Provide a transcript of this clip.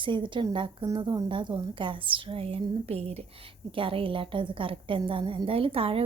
ചെയ്തിട്ട് ഉണ്ടാക്കുന്നത് കൊണ്ടാണ് തോന്നുന്നു കാസ്റ്റർ അയൺ എന്ന് പേര്. എനിക്കറിയില്ല കേട്ടോ ഇത് കറക്റ്റ് എന്താണെന്ന്. എന്തായാലും താഴെ.